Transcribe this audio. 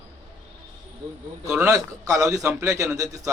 Corona कालावधी संपल्याच्या नंतर ती.